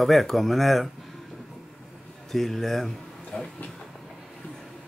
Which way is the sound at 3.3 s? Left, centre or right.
Left.